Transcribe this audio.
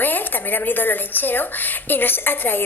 Él también ha venido el Olentzero y nos ha traído.